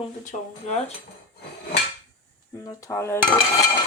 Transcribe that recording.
Wyciągać na talerz.